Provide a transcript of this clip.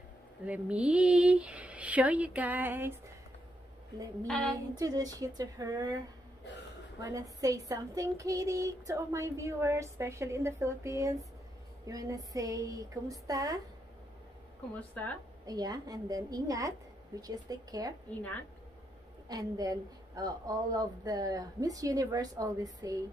Let me show you guys. Let me introduce you to her. Wanna say something, Katie, to all my viewers, especially in the Philippines? You wanna say, kumusta? Kumusta? Yeah, and then ingat, which is take care. Ingat. And then all of the Miss Universe always say,